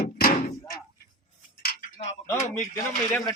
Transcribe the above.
మీకు దినం ఇదేం.